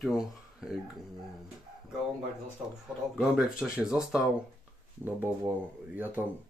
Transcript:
Gołąbek został w hodowli. Gołąbek wcześniej został, no bo ja tam.